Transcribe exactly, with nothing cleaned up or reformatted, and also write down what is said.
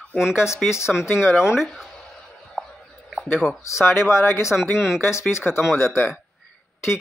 उनका speech something around देखो साढ़े बारह के समथिंग उनका स्पीच ख़त्म हो जाता है, ठीक।